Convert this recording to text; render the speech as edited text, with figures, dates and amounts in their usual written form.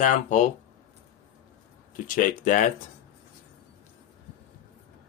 Example to check that.